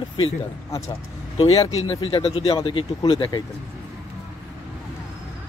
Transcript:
Filter. আচ্ছা, তো air cleaner ফিল্টারটা যদি আমাদেরকে একটু খুলে দেখাইতেন।